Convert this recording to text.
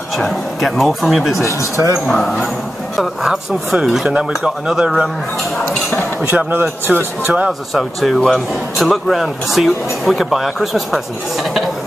Get more from your visit. Have some food, and then we've got another. We should have another two hours or so to look round and see if we could buy our Christmas presents.